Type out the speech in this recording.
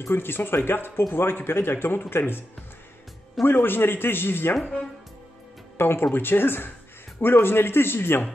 Icônes qui sont sur les cartes pour pouvoir récupérer directement toute la mise. Où est l'originalité? J'y viens. Pardon pour le bruit de chaise. Où est l'originalité? J'y viens.